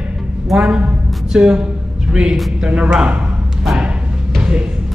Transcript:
1, 2, 3, turn around. 5, 6.